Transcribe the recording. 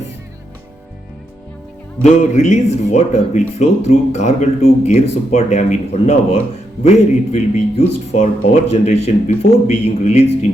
The released water will flow through Kargal to Gerusoppa Dam in Honnavar, where it will be used for power generation before being released.